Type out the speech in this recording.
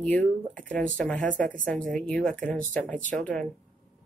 You, I could understand my husband, I could understand you, I could understand my children.